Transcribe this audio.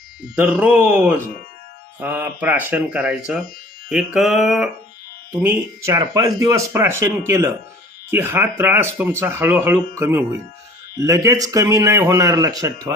दररोज प्राशन करायचं. एक तुम्ही 4-5 दिवस प्राशन केलं की हा त्रास तुमचा हळूहळू कमी होईल. लगेच कमी नाही होणार, लक्षात ठेवा.